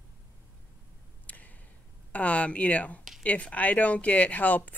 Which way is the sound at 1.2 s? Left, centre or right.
Left.